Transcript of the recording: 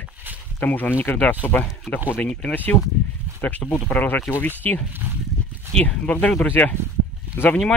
К тому же он никогда особо дохода не приносил. Так что буду продолжать его вести. И благодарю, друзья, за внимание.